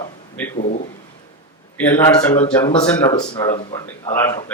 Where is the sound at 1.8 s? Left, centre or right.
Centre.